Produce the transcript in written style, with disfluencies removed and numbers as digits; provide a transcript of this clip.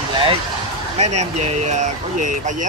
Lệ. Mấy anh em về có gì ba vé.